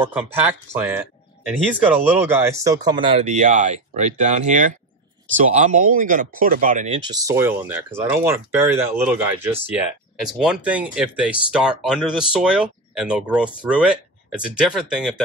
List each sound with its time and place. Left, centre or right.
0.1 s speech: centre; by 7.0 s right
7.1 s speech: centre